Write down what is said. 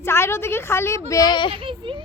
চারিদিকে খালি।